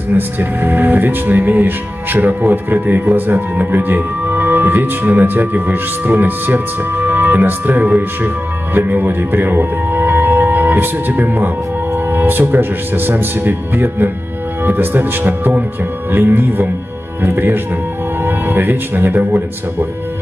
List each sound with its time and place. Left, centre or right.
0.1 s speech: right